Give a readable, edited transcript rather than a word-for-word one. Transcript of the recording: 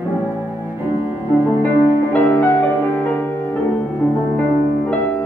(no speech)